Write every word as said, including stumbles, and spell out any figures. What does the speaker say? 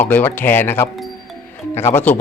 โดยวัดแคนะครับ นะครับวัตถุ